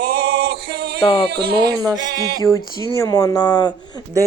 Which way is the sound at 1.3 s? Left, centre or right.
Right.